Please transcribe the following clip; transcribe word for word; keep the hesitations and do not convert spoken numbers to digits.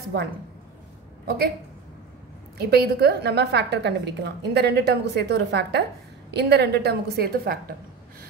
One. Okay, இப்போ இதுக்கு நம்ம ஃபேக்டர் கண்டுபிடிக்கலாம். இந்த ரெண்டு டேர்முக்கு சேர்த்து ஒரு ஃபேக்டர், இந்த ரெண்டு டேர்முக்கு சேர்த்து ஃபேக்டர்.